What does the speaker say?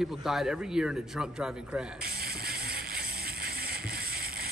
People died every year in a drunk driving crash.